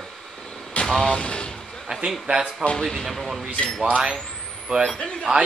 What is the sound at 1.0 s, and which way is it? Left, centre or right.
Speech, left.